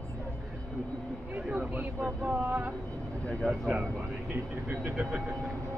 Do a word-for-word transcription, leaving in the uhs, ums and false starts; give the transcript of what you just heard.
It's okay, Baba. I got Good job, buddy.